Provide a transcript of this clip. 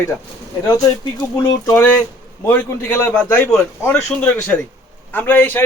এটা হচ্ছে পিকু ব্লু টরে ময়ূরকণ্ঠী খেলা বা যাই বলেন, অনেক সুন্দর একটা শাড়ি। আমরা এই শাড়ি।